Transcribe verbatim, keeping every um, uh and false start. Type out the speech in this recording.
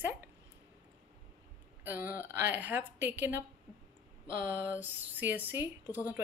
Uh, I have taken up uh, C S C twenty.